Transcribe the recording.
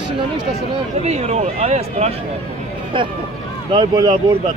Ništa se ne vidim rol, a jes prašina. Najbolja borba.